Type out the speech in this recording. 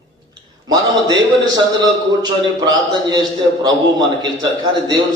మనము దేవుని సన్నిధిలో కూర్చొని ప్రార్థన చేస్తే ప్రభు మనకిస్తాడు. కానీ దేవుని